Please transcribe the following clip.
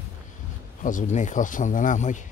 Hazudnék, ha azt mondanám, hogy